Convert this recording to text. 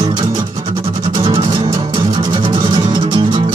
(no speech)